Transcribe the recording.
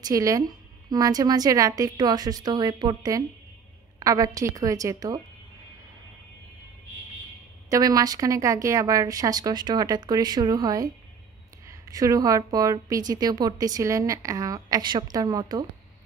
ছিলেন। মাঝে মাঝে রাতে একটু অসুস্থ হয়ে পড়তেন, আবার ঠিক হয়ে যেত। তবে মাসখানেক আগে আবার শ্বাসকষ্ট হঠাৎ করে শুরু হয়। শুরু হওয়ার পর পিজিতেও ভর্তি ছিলেন এক সপ্তাহের মতো।